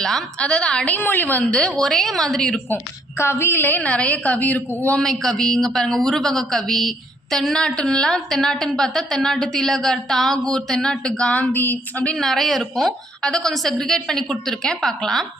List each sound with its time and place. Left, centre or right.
0.0 s a woman's voice: centre
0.9 s a woman's voice: left; by 2.6 s centre
2.6 s a woman's voice: left
3.8 s a woman's voice: centre
4.9 s a woman's voice: centre
11.3 s a woman's voice: left
12.1 s speech: centre